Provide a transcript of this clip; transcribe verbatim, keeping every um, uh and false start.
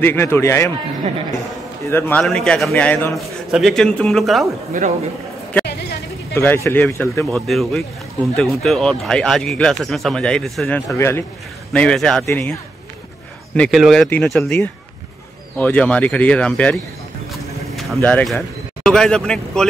देखने थोड़ी आए हम इधर, मालूम नहीं क्या करने आए दोनों। सब्जेक्ट चेंज तुम लोग कराओगे? मेरा हो गया क्या? तो गाइस चलिए अभी चलते हैं, बहुत देर हो गई घूमते घूमते। और भाई आज की क्लास सच में समझ आई, रिसर्च एंड सर्वे वाली, नहीं वैसे आती नहीं है। निखिल वगैरह तीनों चल दिए और जो हमारी खड़ी है राम प्यारी, हम जा रहे हैं घर। तो गाइस अपने कॉलेज।